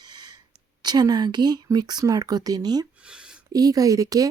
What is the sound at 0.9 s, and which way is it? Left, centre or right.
A woman's voice, right.